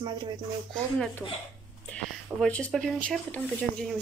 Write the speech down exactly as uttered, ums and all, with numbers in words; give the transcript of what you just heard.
Осматривает мою комнату. Вот, сейчас попьем чай, потом пойдем где-нибудь.